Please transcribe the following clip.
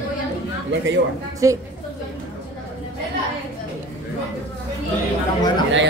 Igual que yo. Sí. Mira, ya.